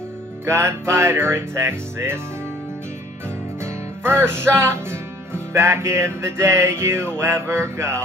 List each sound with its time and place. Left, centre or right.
0.5 s music: right
4.0 s music: right